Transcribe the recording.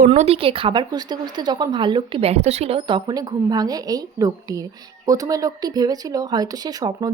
অন্যদিকে খাবার খুঁজতে খুঁজতে যখন ভাল্লুকটি ব্যস্ত ছিল, তখনই ঘুম ভাঙে এই লোকটির। প্রথমে লোকটি ভেবেছিল হয়তো সে স্বপ্ন।